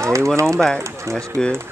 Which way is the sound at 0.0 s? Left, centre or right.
Right.